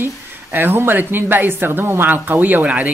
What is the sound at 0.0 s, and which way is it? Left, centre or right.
Speech, right.